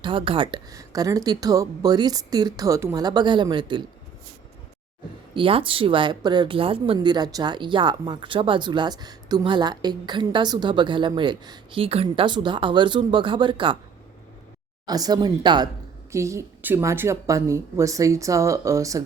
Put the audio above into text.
घाट, कारण तिथं बरीच तीर्थ तुम्हाला बघायला मिळतील. याचशिवाय प्रल्हाद मंदिराच्या या मागच्या बाजूलाच तुम्हाला एक घंटासुद्धा बघायला मिळेल. ही घंटासुद्धा आवर्जून बघा बरं का. असं म्हणतात की चिमाजी अप्पांनी वसईचा.